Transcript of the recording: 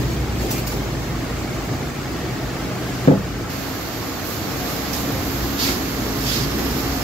(no speech)